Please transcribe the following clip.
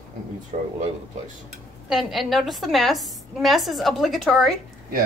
And we throw it all over the place. And notice the mess. Mess is obligatory.